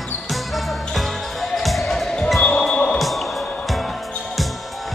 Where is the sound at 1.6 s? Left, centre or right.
Centre.